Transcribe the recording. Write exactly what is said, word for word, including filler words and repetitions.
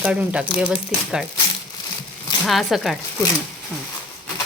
काढून टाक, व्यवस्थित काढ. हा, असं काढ पूर्ण. हां.